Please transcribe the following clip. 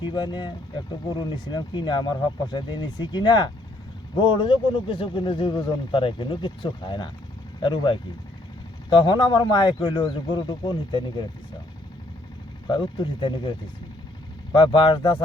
কি বানে একটা গরু নিছিলাম কিনা, আমার হক পয়সা দিয়ে নিছি কিনা, গরু যে কোনো কিছু কোনো জীবজন্তু তারা কোনো কিচ্ছু খায় না, এর উপায় কি? তখন আমার মায়ে কইল যে গরুটো কোন হিতানি করে দিছ? কয় উত্তর হিতানি করে দিছি। কয় বাঁশ দা।